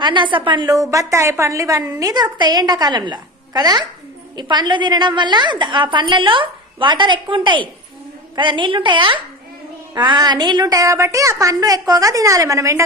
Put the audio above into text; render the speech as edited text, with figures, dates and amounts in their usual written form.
అనాస పండ్లు, బత్తాయి పండ్లు ఇవన్నీ దొరుకుతాయి ఎండాకాలంలో కదా. ఈ పండ్లు తినడం వల్ల ఆ పండ్లలో వాటర్ ఎక్కువ ఉంటాయి కదా, నీళ్లుంటాయా? నీళ్లుంటాయి కాబట్టి ఆ పండ్లు ఎక్కువగా తినాలి మనం.